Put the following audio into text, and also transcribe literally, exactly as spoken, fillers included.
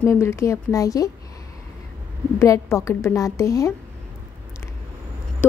में मिलके अपना ये ब्रेड पॉकेट बनाते हैं। तो।